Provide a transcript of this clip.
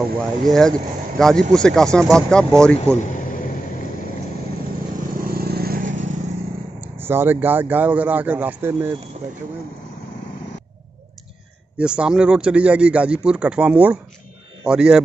हुआ है। ये है गाजीपुर से कासिमाबाद का बौरी पुल। सारे गाय वगैरह आकर रास्ते में बैठे हुए हैं। ये सामने रोड चली जाएगी गाजीपुर कठवा मोड़, और ये है।